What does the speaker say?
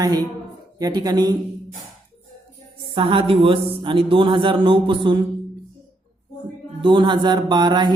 आहे. या ठिकाणी 6 दिवस आणि 2009 पासून 2012.